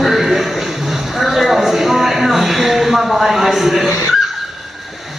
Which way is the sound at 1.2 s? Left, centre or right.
Centre.